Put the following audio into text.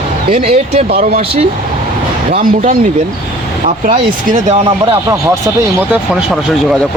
N8 12 মাসি rambutan নেবেন, আপনারা স্ক্রিনে দেওয়া নাম্বারে আপনার হোয়াটসঅ্যাপে, ইমোতে, ফোনে সরাসরি যোগাযোগ।